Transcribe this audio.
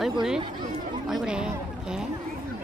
얼굴에 이렇게.